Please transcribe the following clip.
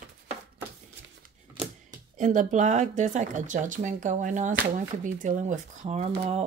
In the block, there's like a judgment going on. Someone could be dealing with karma.